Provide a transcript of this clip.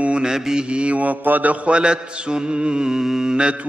به وقد خلت سنة.